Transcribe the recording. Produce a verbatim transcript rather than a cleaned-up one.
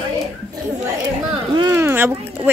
Hmm,